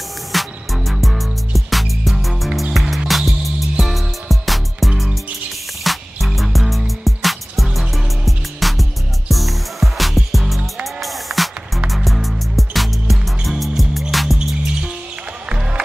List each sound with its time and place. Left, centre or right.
0.3 s music: centre
15.4 s music: centre